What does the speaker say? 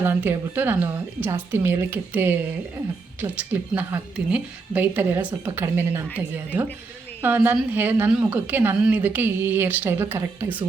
ಅಂತ ಹೇಳ್ಬಿಟ್ಟು ನಾನು ಜಾಸ್ತಿ ಮೇಲೆ ಕೆತ್ತೆ ಕ್ಲಚ್ ಕ್ಲಿಪ್ನ ಹಾಕ್ತೀನಿ. ಬೈತಲೆಲ್ಲ ಸ್ವಲ್ಪ ಕಡಿಮೆನೇ ನಾನು ತೆಗಿಯೋದು. ನನ್ನ ಮುಖಕ್ಕೆ, ನನ್ನ ಇದಕ್ಕೆ ಈ ಹೇರ್ ಸ್ಟೈಲು ಕರೆಕ್ಟಾಗಿ.